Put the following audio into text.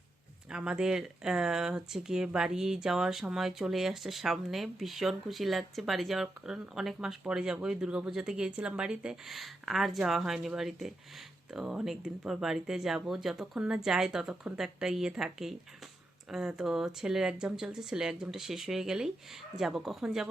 আমাদের হচ্ছে গিয়ে বাড়ি যাওয়ার সময় চলে আসছে সামনে, ভীষণ খুশি লাগছে বাড়ি যাওয়ার, কারণ অনেক মাস পরে যাবো। ওই দুর্গাপুজোতে গিয়েছিলাম বাড়িতে, আর যাওয়া হয়নি বাড়িতে। তো অনেক দিন পর বাড়িতে যাব, যতক্ষণ না যাই ততক্ষণ তো একটা ইয়ে থাকেই। তো ছেলের এক্সাম চলছে, ছেলের এক্সামটা শেষ হয়ে গেলেই যাব। কখন যাব?